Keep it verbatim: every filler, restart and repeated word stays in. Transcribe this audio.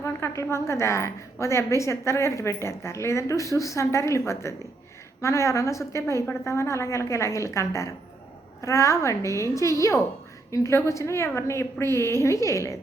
కట్టలు పాము కదా, ఓ దెబ్బేసేస్తారు, గరిటె పెట్టేస్తారు, లేదంటే ఉస్ అంటారు, వెళ్ళిపోతుంది. మనం ఎవరైనా చూస్తే భయపడతామని అలాగే ఇలాగ ఇలాగ అంటారు. రావండి, ఏం చెయ్యవు. ఇంట్లోకి వచ్చిన ఎవరిని ఎప్పుడు ఏమీ చేయలేదు.